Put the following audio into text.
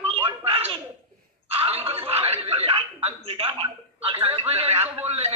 इनको बोलने दीजिए। अखिलेश भैया, इनको बोल लेने।